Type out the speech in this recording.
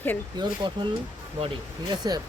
Pure cotton body, ঠিক আছে?